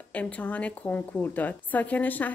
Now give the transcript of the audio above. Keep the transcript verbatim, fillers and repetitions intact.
امتحان کنکور داد. ساکن شهر.